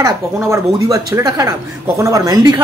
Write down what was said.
খারাপ, কখনো আবার বৌদিবার ছেলেটা খারাপ, কখনো আবার ম্যান্ডি।